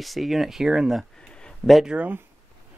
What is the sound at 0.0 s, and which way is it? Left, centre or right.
Speech, centre.